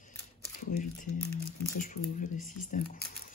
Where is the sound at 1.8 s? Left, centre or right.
Left.